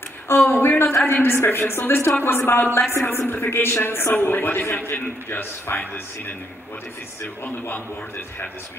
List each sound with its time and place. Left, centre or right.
0.5 s speech: left